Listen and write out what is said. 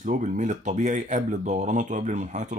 Slope، الميل الطبيعي قبل الدورانات وقبل المنحنيات.